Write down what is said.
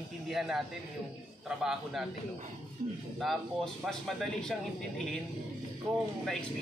Intindihan natin yung trabaho natin. No? Tapos, mas madali siyang intindihin kung na-experience.